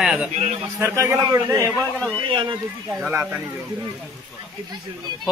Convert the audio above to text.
सरकार गेला. झाला आता नाही जेवण.